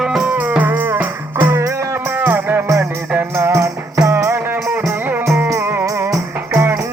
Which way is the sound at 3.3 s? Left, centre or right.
Right.